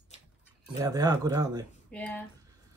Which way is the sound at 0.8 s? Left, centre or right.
Centre.